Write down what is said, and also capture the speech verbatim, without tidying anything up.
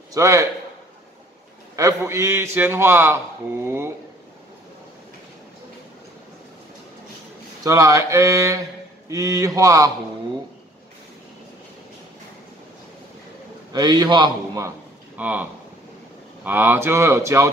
所以 F 一先画弧，再来 A 一画弧，A 一画弧嘛，啊，好，就会有交。